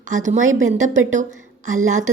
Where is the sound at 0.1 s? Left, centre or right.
Right.